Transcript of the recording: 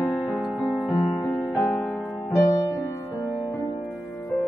(no speech)